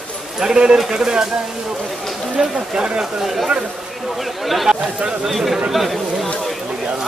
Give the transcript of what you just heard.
ಕೆಳಗಡೆ.